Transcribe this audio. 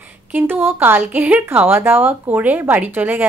কিন্তু ও কালকের খাওয়া দাওয়া করে বাড়ি চলে গেছে।